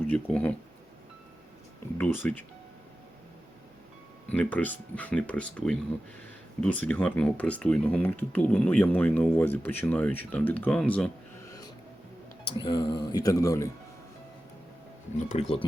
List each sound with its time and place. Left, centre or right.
0.0 s speech: centre
2.0 s a man's voice: centre
4.3 s speech: centre
12.5 s a man's voice: centre
15.3 s speech: left